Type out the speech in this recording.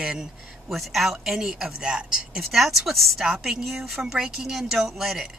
In without any of that. If that's what's stopping you from breaking in, don't let it.